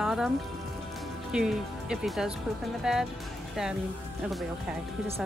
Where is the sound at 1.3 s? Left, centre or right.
Centre.